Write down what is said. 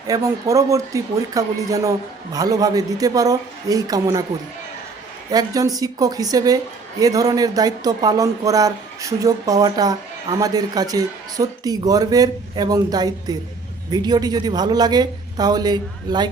এবং পরবর্তী পরীক্ষাগুলি যেন ভালোভাবে দিতে পারো, এই কামনা করি। একজন শিক্ষক হিসেবে এ ধরনের দায়িত্ব পালন করার সুযোগ পাওয়াটা আমাদের কাছে সত্যি গর্বের এবং দায়িত্বের। ভিডিওটি যদি ভালো লাগে তাহলে লাইক।